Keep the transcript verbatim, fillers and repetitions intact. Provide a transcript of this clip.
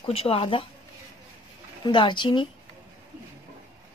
কুচো আদা, দারচিনি।